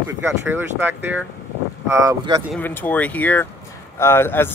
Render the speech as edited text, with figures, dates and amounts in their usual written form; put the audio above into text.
We've got trailers back there. We've got the inventory here. As